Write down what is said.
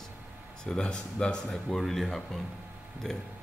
So that's like what really happened there.